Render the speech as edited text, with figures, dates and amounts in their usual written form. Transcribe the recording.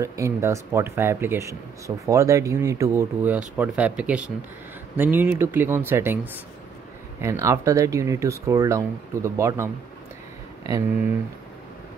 In the Spotify application. So for that you need to go to your Spotify application, then you need to click on settings, and after that you need to scroll down to the bottom and